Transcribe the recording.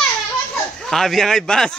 Ah, bien, hay bus.